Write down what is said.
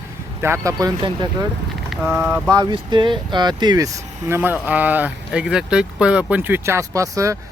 ते आतापर्यंत त्यांच्याकडं 22 ते 23, एक्झॅक्ट एक 25च्या आसपास.